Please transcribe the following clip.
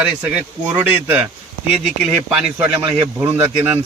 सगळे कोरडे येतं, ते देखील हे पाणी सोडल्यामुळे हे भरून जाते ना.